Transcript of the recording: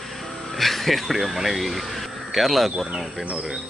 என்னுடைய மனைவி கேரளாவுக்கு வரணும் அப்படின்னு ஒரு